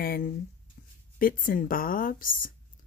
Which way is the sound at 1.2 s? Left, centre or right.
Left.